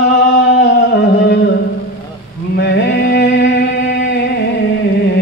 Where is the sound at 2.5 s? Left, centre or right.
Left.